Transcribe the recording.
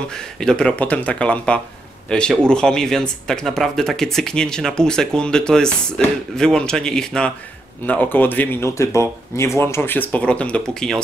i dopiero potem taka lampa się uruchomi, więc tak naprawdę takie cyknięcie na pół sekundy to jest wyłączenie ich na około 2 minuty, bo nie włączą się z powrotem, dopóki nie.